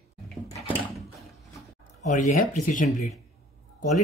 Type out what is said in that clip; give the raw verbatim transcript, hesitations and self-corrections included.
और यह है precision blade. Quality.